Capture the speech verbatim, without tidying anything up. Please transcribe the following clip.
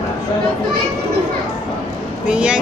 Then jij.